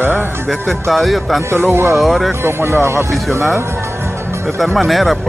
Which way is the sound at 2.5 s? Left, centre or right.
Right.